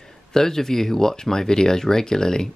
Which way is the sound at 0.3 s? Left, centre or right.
Centre.